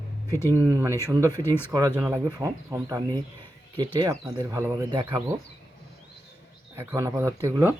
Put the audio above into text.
Fitting মানে সুন্দর fittings করার জন্য লাগবে ফর্ম। ফর্মটা আমি কেটে আপনাদের ভালোভাবে দেখাবো। এখন আপাতত এগুলো।